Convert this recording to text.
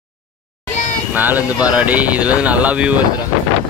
மேலேருந்து பாராடி, இதுலேருந்து நல்லா வியூ வருதுடா.